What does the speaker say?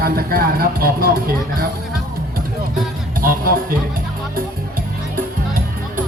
การตะกร้านะครับ ออกนอกเขตนะครับ ออกนอกเขต